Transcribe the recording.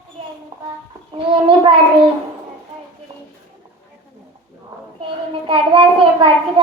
நீ என்ன பாரு. சரி, இந்த கடுதாசியை படிச்சு.